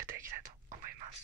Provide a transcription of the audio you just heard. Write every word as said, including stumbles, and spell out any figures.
やっていきたいと思います。